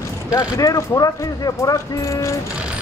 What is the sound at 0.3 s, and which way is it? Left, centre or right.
Speech, left.